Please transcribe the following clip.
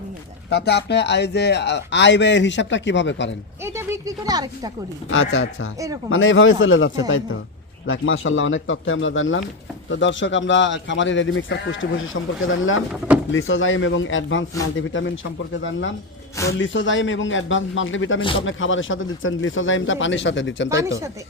তাতে আপনি এই যে আয় ব্যয়ের হিসাবটা কিভাবে করেন? এটা বিক্রি করে আরেকটা করি। আচ্ছা আচ্ছা, এরকম। মানে এভাবে চলে যাচ্ছে, তাই তো? যাক মাশাআল্লাহ, অনেক তথ্য আমরা জানলাম। তো দর্শক, আমরা খামারি রেডিমিক্সার পুষ্টিভূষি সম্পর্কে জানলাম, লিসোজাইম এবং অ্যাডভান্স মাল্টিভিটামিন সম্পর্কে জানলাম। তো লিসোজাইম এবং অ্যাডভান্স মাল্টিভিটামিন তো আপনি খাবারের সাথে দিচ্ছেন, লিসোজাইমটা পানির সাথে দিচ্ছেন, তাই তো? পানির সাথে।